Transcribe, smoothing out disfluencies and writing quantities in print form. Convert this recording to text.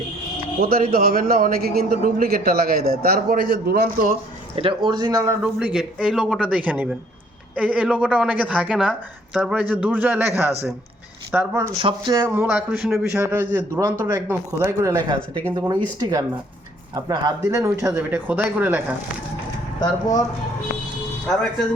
প্রতারিত হবেন না, অনেকে কিন্তু ডুপ্লিকেটটা লাগাই দেয়। তারপরে যে দুরন্ত, এটা অরিজিনাল না ডুপ্লিকেট, এই লোগোটা দেখে নেবেন। এই লোগোটা অনেকে থাকে না। তারপরে যে দুর্জয় লেখা আছে। তারপর সবচেয়ে মূল আকর্ষণীয় বিষয়টা যে দুরন্তটা একদম খোদাই করে লেখা আছে, এটা কিন্তু কোনো স্টিকার না, আপনার হাত দিলেন উঠা যাবে, এটা খোদাই করে লেখা। তারপর আরও একটা।